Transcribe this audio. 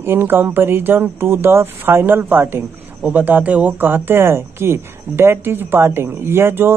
In comparison to the final parting, वो बताते, वो कहते हैं कि that is parting, यह जो